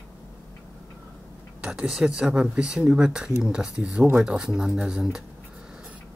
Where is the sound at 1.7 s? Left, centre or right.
Centre.